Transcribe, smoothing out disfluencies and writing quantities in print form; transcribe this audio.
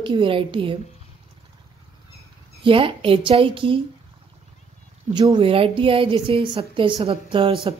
की वैरायटी है। यह HI की जो वैरायटी है जैसे 2777,